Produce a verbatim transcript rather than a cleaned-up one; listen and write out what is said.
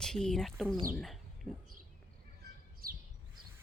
ชีนะตรงนู้นนะ